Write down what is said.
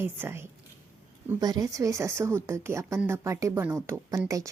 घ्यायचं आहे. बऱ्याच वेळेस असं होतं की आपण धपाटे बनवतो, पण त्याची